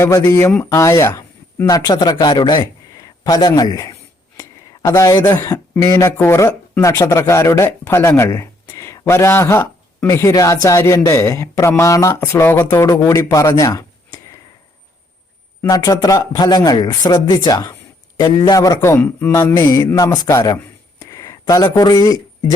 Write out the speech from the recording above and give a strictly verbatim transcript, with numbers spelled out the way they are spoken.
രേവതിയും ആയ നക്ഷത്രക്കാരുടെ ഫലങ്ങൾ, അതായത് മീനക്കൂറ് നക്ഷത്രക്കാരുടെ ഫലങ്ങൾ, വരാഹ മിഹിരാചാര്യന്റെ പ്രമാണ ശ്ലോകത്തോടുകൂടി പറഞ്ഞ നക്ഷത്ര ഫലങ്ങൾ ശ്രദ്ധിച്ച എല്ലാവർക്കും നന്ദി, നമസ്കാരം. തലക്കുറി.